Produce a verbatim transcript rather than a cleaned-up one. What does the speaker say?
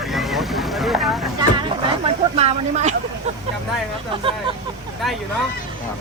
สวัสดีครับ จ้าเห็นไหมมันพูดมาวันนี้ไหม จำได้ครับจำได้ ได้อยู่เนาะ